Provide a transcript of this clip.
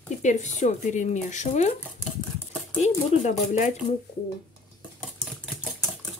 Теперь все перемешиваю и буду добавлять муку.